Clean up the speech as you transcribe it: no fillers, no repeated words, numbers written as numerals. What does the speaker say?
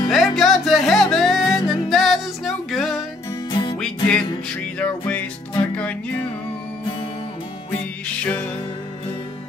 They've gone to heaven and that is no good. We didn't treat our waste like I knew we should.